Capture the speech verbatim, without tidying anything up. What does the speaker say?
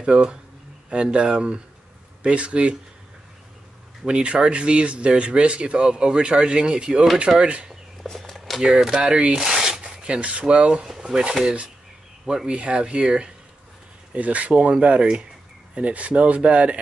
And um, basically, when you charge these, there's risk if of overcharging. If you overcharge, your battery can swell, which is what we have here, is a swollen battery, and it smells bad.